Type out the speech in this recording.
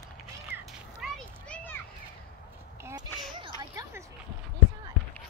Ready, And I've done this before. This high.